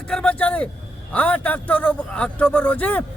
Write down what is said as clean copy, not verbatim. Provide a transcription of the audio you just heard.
कर्मचारी 8 ऑक्टोबर रोजी.